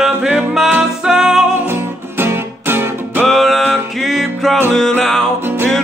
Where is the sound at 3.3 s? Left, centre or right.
Centre.